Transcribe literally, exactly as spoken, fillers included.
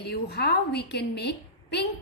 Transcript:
You how we can make pink.